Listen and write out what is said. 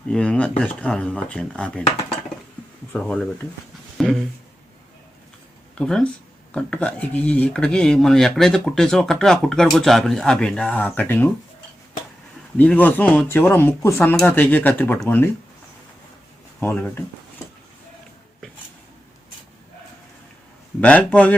ఈ విధంగా జస్ట్ ఆ విధంగా వచ్చేయండి, ఆపేయండి. ఒకసారి హోల్లో పెట్టి. ఓకే ఫ్రెండ్స్, కరెక్ట్గా ఇక్కడికి మనం ఎక్కడైతే కుట్టేసామో కరెక్ట్గా ఆ కుట్టుకాడికి వచ్చి ఆపేయండి ఆ కటింగు. దీనికోసం చివర ముక్కు సన్నగా తెగే కత్తి పట్టుకోండి, హోల్ పెట్టి. Back pocket.